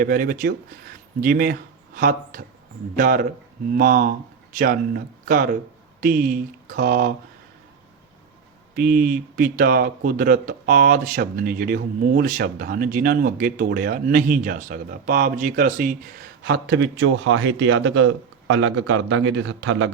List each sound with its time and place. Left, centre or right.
0.0 s speech: right
8.7 s speech: right